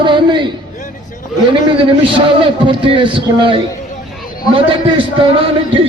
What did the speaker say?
దూరాన్ని 8 నిమిషాల్లో పూర్తి చేసుకున్నాయి. మొదటి స్థానానికి.